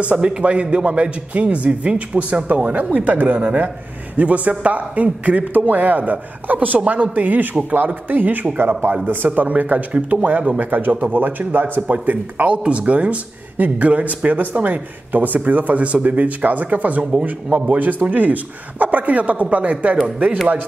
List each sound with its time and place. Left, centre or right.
0.2 s speech: right
12.6 s speech: right
17.7 s speech: right